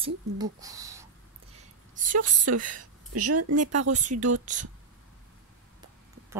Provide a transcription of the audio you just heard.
Beaucoup. Sur ce, je n'ai pas reçu d'hôte. Pour